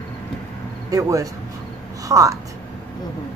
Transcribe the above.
It was hot.